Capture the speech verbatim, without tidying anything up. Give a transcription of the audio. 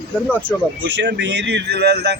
Açıyorlar. Bu şimdi bin yedi yüz yıllardan.